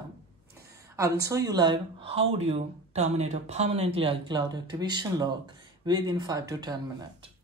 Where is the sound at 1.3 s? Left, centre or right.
Centre.